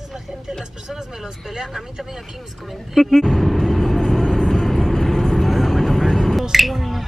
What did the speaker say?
La gente, las personas me los pelean, a mí también aquí en mis comentarios.